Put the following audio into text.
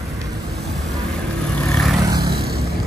(no speech)